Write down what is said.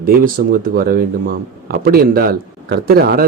தேவ சமூகத்துக்கு வர வேண்டுமாம். அப்படி என்றால் கர்த்தரை.